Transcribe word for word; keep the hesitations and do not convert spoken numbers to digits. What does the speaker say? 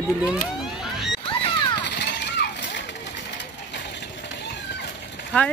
Dilim. Hi.